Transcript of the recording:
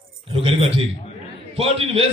Rugare kwatiri. 14 verse.